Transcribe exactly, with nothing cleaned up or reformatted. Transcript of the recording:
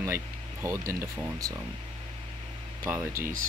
Like holding the phone, so apologies.